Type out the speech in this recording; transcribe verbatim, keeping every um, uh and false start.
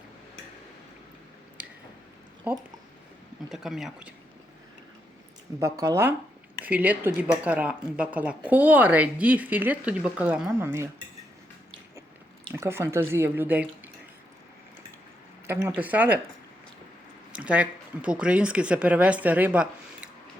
Оп, така м'якоть. Бакала, filetto di baccalà, baccalà. Cuore di filetto di baccalà, mamma mia. Яка фантазія в людей. Так написали, так як по-українськи це перевести риба.